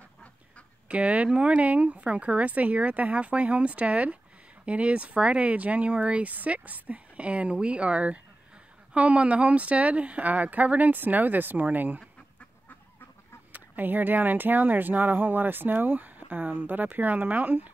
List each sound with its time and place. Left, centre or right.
0.8 s speech: right
13.5 s speech: right